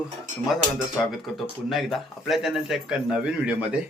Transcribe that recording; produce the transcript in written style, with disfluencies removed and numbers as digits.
तुम्हा सर्वांचं स्वागत करतो पुन्हा एकदा आपल्या चॅनलच्या एका नवीन व्हिडिओमध्ये.